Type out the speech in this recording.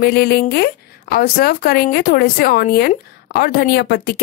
में ले लेंगे और सर्व करेंगे थोड़े से ऑनियन और धनिया पत्ती।